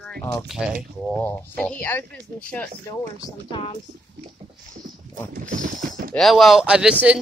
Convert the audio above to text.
Okay. Whoa. And he opens and shuts doors sometimes. Yeah, well, I listened.